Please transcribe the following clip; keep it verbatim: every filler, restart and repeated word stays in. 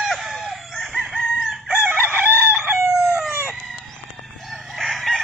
(no speech)